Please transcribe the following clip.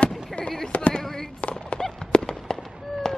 Courier's fireworks.